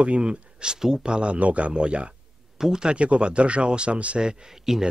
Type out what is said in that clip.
Stupala noga moja. Puta njegova držao sam se i ne.